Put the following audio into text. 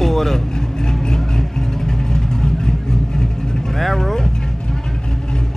Pull it up. Marrow.